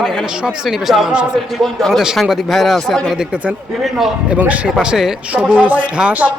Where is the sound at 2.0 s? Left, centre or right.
Centre.